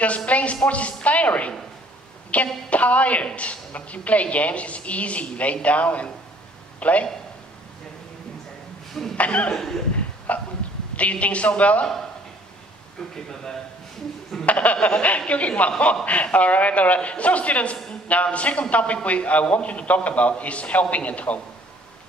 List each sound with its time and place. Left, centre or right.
0.3 s a woman's voice: left
9.1 s speech: left
9.5 s a man's voice: centre
10.3 s a woman's voice: left
13.1 s a man's voice: centre
14.4 s a woman's voice: left